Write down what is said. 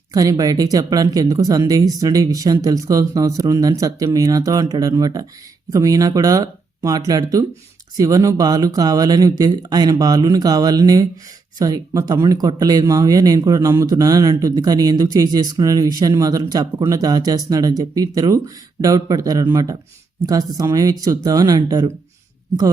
కానీ బయటకు చెప్పడానికి ఎందుకు సందేహిస్తున్నాడు, ఈ విషయాన్ని తెలుసుకోవాల్సిన అవసరం ఉందని సత్యం మీనాతో అంటాడనమాట. ఇక మీనా కూడా మాట్లాడుతూ శివను బాలు కావాలని ఆయన బాలుని కావాలని, సారీ మా తమ్ముడిని కొట్టలేదు మావయ్య, నేను కూడా నమ్ముతున్నాను అని అంటుంది. కానీ ఎందుకు చేసుకున్నాడనే విషయాన్ని మాత్రం చెప్పకుండా దాచేస్తున్నాడు అని చెప్పి ఇద్దరు డౌట్ పడతారనమాట. కాస్త సమయం ఇచ్చి చూద్దామని అంటారు. ఇంకో.